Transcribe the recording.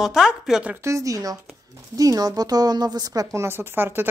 Tak, Piotrek, to jest Dino. Dino, bo to nowy sklep u nas otwarty.